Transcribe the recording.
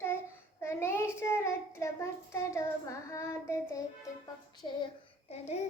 गणेशरत्नमत्तरो महादधेति पक्षयो.